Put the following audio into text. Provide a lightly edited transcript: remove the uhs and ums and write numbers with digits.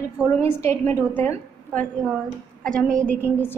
Following statement होते हैं, आज हम ये देखेंगे।